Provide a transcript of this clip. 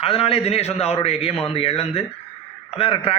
அதனாலே தினேஷ் வந்து அவருடைய கேமை வந்து இழந்து வேறு ட்ராக்.